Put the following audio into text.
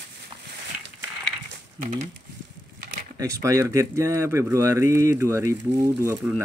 Ini expire date-nya Februari 2026.